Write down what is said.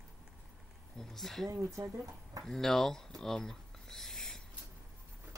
What was that? Playing with Cedric? No.